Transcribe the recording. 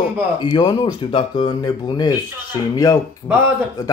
Eu nu știu dacă înnebunesc și îmi iau. Ba, da.